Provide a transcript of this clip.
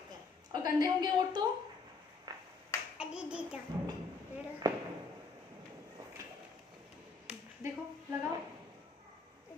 और गंदे होंगे ओठ तो? देखो लगाओ।